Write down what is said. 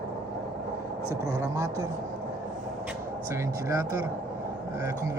Це програматор, це вентилятор.